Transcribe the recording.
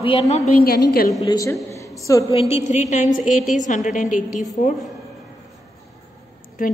We are not doing any calculation. So 23 times 8 is 184.